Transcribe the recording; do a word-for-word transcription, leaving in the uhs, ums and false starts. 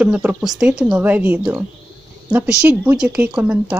Щоб не пропустити нове відео. Напишіть будь-який коментар.